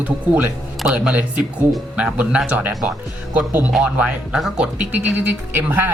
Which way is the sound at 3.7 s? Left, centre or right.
Centre.